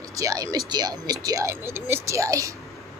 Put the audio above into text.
मिर्ची आई, मिर्ची आई, मिर्ची आई, मेरी मिर्ची आई।